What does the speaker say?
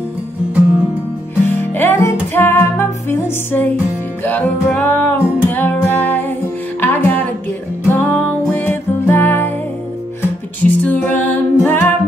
Anytime I'm feeling safe, you got it wrong, yeah, right. I gotta get along with life, but you still run my